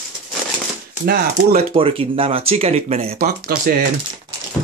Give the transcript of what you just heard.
Nää pulled porkin nämä chickenit menee pakkaseen.